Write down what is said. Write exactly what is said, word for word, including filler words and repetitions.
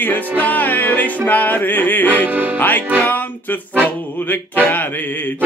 A stylish marriage, I can't afford a carriage.